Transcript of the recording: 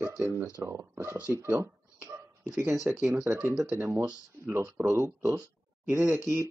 Este es nuestro sitio. Y fíjense, aquí en nuestra tienda tenemos los productos y desde aquí